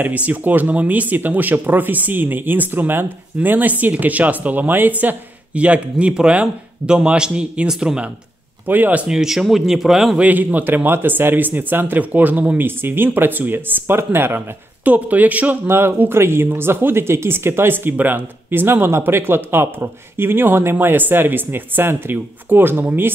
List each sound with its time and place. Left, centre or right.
0.0 s speech: centre
8.6 s speech: right
9.1 s speech: centre
10.2 s speech: right